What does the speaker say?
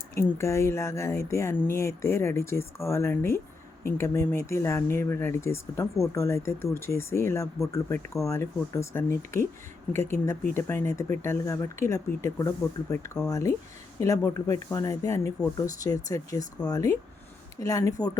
ఇంకా ఇలాగ అయితే అన్నీ అయితే రెడీ చేసుకోవాలండి. ఇంకా మేమైతే ఇలా అన్నీ రెడీ చేసుకుంటాం. ఫోటోలు అయితే తుడిచేసి ఇలా బొట్లు పెట్టుకోవాలి ఫొటోస్ అన్నిటికీ. ఇంకా కింద పీట పైన అయితే పెట్టాలి కాబట్టి ఇలా పీట కూడా బొట్లు పెట్టుకోవాలి. ఇలా బొట్లు పెట్టుకొని అయితే అన్ని ఫొటోస్ సెట్ చేసుకోవాలి. ఇలా అన్ని ఫోటో.